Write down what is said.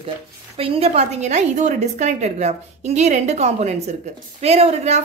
இப்போ இங்கே பார்த்தீங்கன்னா இது ஒரு டிஸ்கனெக்டட் கிராஃப். இங்கேயும் ரெண்டு காம்போனன்ட்ஸ் இருக்கு. வேற ஒரு கிராஃப்.